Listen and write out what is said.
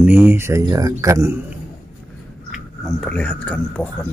Ini saya akan memperlihatkan pohon.